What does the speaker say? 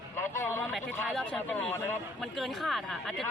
พอมาแมตช์ท้ายๆรอบแชมเปี้ยนลีกมันเกินคาดค่ะอาจจะ